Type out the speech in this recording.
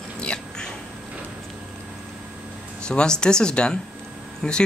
Yeah. So once this is done, you see